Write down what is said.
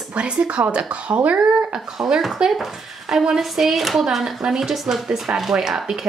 What is it called? A collar? A collar clip? I want to say. Hold on, let me just look this bad boy up because